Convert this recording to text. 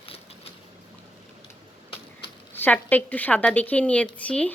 শার্টটা একটু সাদা দেখেই নিয়েছি।